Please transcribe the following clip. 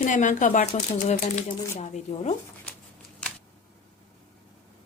Hemen kabartma tozu ve vanilyamı ilave ediyorum.